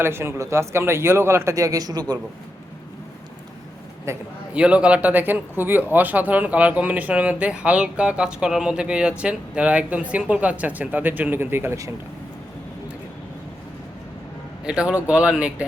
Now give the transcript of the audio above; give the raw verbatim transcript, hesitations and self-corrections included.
কালেকশনগুলো। তো আজকে আমরা ইয়েলো কালারটা দিয়ে আগে শুরু করব। দেখেন, ইয়েলো কালারটা দেখেন, খুবই অসাধারণ কালার কম্বিনেশনের মধ্যে হালকা কাজ করার মধ্যে পেয়ে যাচ্ছেন। যারা একদম সিম্পল কাজ চাচ্ছেন তাদের জন্য কিন্তু এই কালেকশনটা। দেখেন, এটা হলো গলার নেকটা।